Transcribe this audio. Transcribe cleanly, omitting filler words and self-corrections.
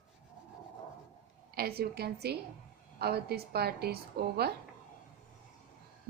As you can see, our this part is over.